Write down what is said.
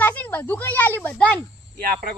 બધું કઈ આલ્યું બધાને. એ આપણા.